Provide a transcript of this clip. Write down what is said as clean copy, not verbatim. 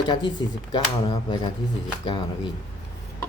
การที่ 49 นะครับ รายการที่ 49 นะพี่